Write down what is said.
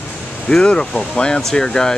Beautiful plants here, guys.